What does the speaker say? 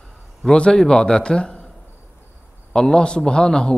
Ro'za ibodati Alloh subhanahu.